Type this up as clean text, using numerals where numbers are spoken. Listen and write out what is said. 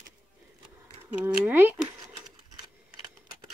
Alright.